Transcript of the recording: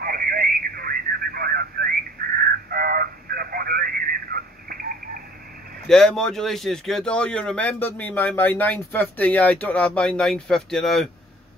Are saying, sorry, everybody are saying, the modulation is good. Yeah, modulation is good. Oh, you remembered me, my 950. Yeah, I don't have my 950 now.